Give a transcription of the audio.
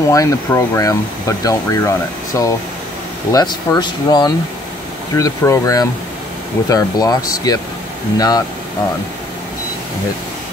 Wind the program, but don't rerun it. So let's first run through the program with our block skip not on. Hit.